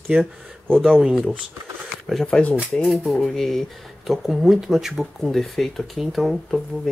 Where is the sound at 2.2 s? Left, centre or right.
Centre.